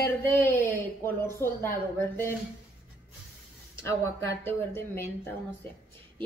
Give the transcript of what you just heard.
Verde color soldado, verde aguacate, verde menta o no sé. Y